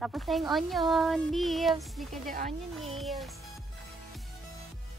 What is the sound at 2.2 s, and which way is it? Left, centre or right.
Speech, centre.